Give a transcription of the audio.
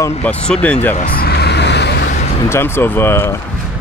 But so dangerous in terms of.